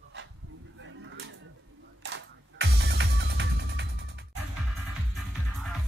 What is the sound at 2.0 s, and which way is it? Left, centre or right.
Music, right.